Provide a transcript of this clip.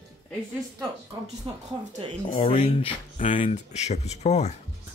It's just not, I'm just not confident in the Orange and shepherd's pie.